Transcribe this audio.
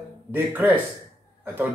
Decrease atau.